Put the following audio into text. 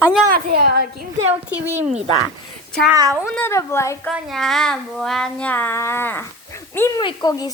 안녕하세요. 김태욱 TV입니다. 자, 오늘은 뭐 할 거냐, 뭐 하냐. 민물고기.